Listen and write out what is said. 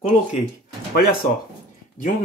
Coloquei. Olha só. De um